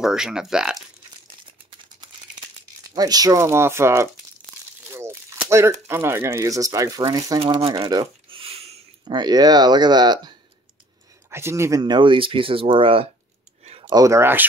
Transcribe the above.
Version of that. Might show them off a little later. I'm not going to use this bag for anything. What am I going to do? Alright, yeah, look at that. I didn't even know these pieces were, oh, they're actual.